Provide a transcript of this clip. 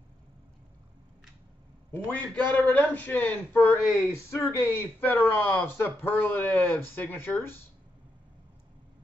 We've got a redemption for a Sergei Fedorov Superlative Signatures.